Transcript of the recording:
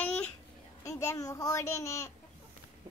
And then we're holding it.